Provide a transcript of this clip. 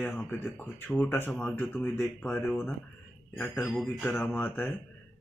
यहाँ पे देखो छोटा सा मार्क जो तुम ये देख पा रहे हो ना, यहाँ टर्बो की करामात है।